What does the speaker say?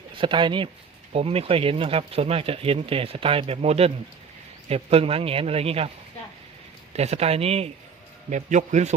สไตล์นี้ผมไม่ค่อยเห็นนะครับ ส่วนมากจะเห็นแต่สไตล์แบบ modern แบบเพิงหมาแหงนอะไรอย่างนี้ครับ จ้ะ แต่สไตล์นี้แบบยกพื้นสูง